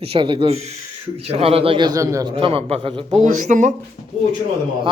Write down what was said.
İçeride göz Şu içeride arada var ya, gezenler. kuyruklar, Tamam, bakacağız. Bu uçtu mu? Bu uçurmadım abi.